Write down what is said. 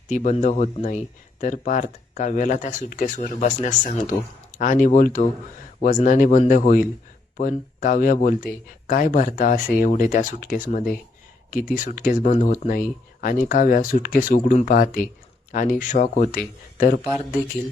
ती बंद होत नाही. तर पार्थ काव्याला त्या सुटकेसवर बसण्यास सांगतो आणि बोलतो, वजनाने बंद होईल. पण काव्या बोलते, काय भरता असे एवढे त्या सुटकेसमध्ये की ती सुटकेस बंद होत नाही? आणि काव्या सुटकेस उघडून पाहते आणि शॉक होते. तर पार्थ देखील.